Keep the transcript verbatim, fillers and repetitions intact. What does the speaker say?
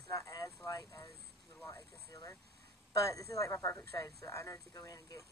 It's not as light as you would want a concealer, but this is like my perfect shade, so I know to go in and get